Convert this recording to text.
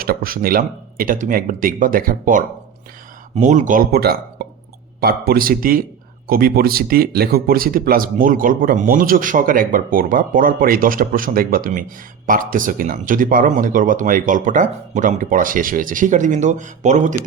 10টা প্রশ্ন নিলাম, এটা তুমি একবার দেখবা। দেখার পর মূল গল্পটা, পাঠ পরিচিতি, কবি পরিচিতি, লেখক পরিচিতি প্লাস মূল গল্পটা মনোযোগ সহকারে একবার পড়বা। পড়ার পর এই 10টা প্রশ্ন দেখবা তুমি পারতেছো কিনা। যদি পারো, মনে করবা তোমার এই গল্পটা মোটামুটি পড়া শেষ হয়েছে। শিক্ষার্থীবৃন্দ, পরবর্তীতে।